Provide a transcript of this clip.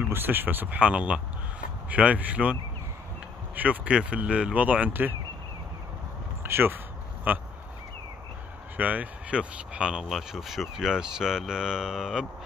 المستشفى، سبحان الله. شايف شلون؟ شوف كيف الوضع انت، شوف ها، شايف؟ شوف سبحان الله، شوف شوف، يا سلام.